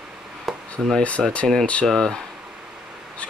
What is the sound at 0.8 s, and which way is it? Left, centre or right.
Speech, centre.